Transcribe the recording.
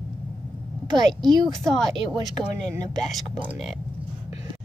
But you thought it was going in the basketball net.